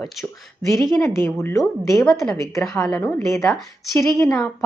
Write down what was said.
విరిగిన దేవుళ్ళు, దేవతల విగ్రహాలను లేదా చిరిగిన.